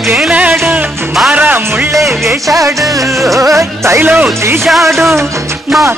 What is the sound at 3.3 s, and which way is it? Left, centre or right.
Music, right.